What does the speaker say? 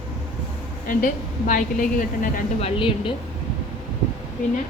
രണ്ട് ബാക്കിലേക്ക് കെട്ടുന്ന രണ്ട് വള്ളിയുണ്ട്. പിന്നെ.